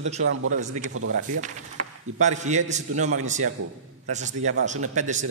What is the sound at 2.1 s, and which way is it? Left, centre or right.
Speech, right.